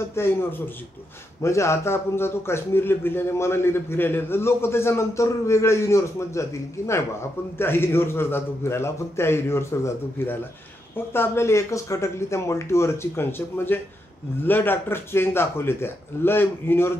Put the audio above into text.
त्या युनिव्हर्सवर शिकतो. म्हणजे आता आपण जातो काश्मीरला फिरायला, मनालीला फिरायला, तर लोक त्याच्यानंतर वेगळ्या युनिव्हर्समध्ये जातील की नाही बा, आपण त्या युनिव्हर्सवर जातो फिरायला, आपण त्या युनिव्हर्सवर जातो फिरायला. फक्त आपल्याला एकच खटकली त्या मल्टीवर्सची कन्सेप्ट, म्हणजे लय डॉक्टर स्ट्रेंज दाखवले त्या लय युनिव्हर्स.